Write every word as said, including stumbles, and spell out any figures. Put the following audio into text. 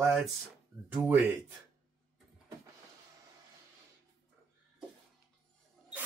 Let's do it.